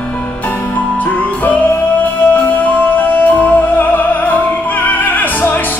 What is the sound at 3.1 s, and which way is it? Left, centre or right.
Music, left.